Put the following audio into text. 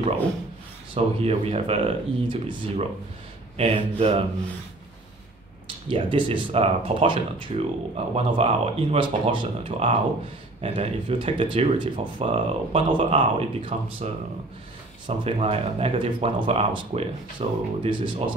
So here we have E to be 0. And yeah, this is proportional to 1 over R, inverse proportional to R. And then if you take the derivative of 1 over R, it becomes something like a negative 1 over R squared. So this is also